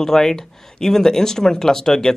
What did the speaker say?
Ride. Even the instrument cluster gets